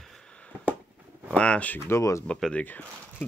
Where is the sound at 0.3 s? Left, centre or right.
Centre.